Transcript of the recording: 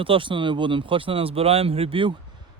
Точно не будемо. Хоч не назбираємо грибів.